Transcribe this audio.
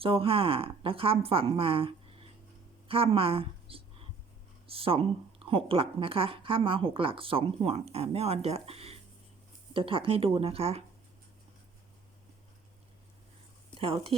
โซ่ห้าแล้วข้ามฝั่งมา ข้ามมา สองหกหลักนะคะ ข้ามมาหกหลักสองห่วงแม่ออนจะถักให้ดูนะคะ แถวที่